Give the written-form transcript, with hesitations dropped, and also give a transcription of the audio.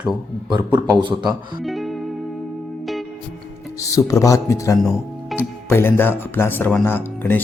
भरपूर पाऊस होता. सुप्रभात मित्रांनो, पहिल्यांदा आपल्या सर्वांना गणेश.